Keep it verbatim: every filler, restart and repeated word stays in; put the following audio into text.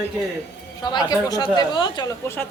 সবাইকে প্রসাদ দেবো, চলো প্রসাদ।